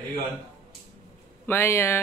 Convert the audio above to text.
Maya.